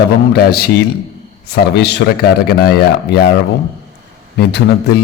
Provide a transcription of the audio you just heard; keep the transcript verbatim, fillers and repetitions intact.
ഇടവം രാശിയിൽ സർവേശ്വരകാരകനായ വ്യാഴവും മിഥുനത്തിൽ.